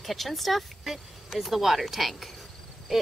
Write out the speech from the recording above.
Kitchen stuff is the water tank.